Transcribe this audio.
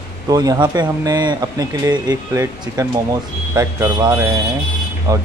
तो यहाँ पे हमने अपने के लिए एक plate chicken momos pack करवा रहे हैं और।